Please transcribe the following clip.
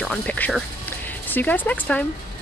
Drawn picture. See you guys next time.